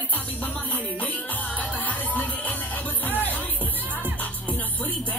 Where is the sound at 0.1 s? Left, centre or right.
Left.